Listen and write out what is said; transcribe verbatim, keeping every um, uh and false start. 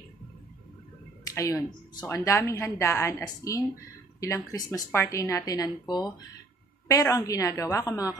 Ayun. So, ang daming handaan, as in, ilang Christmas party natinan ko. Pero ang ginagawa ko, mga